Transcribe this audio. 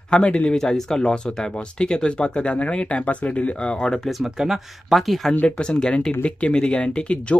हमें delivery charges का loss होता है बॉस, ठीक है। तो इस बात का ध्यान रखना कि टाइम पास के लिए ऑर्डर प्लेस मत करना। बाकी 100% गारंटी लिख के मेरी गारंटी कि जो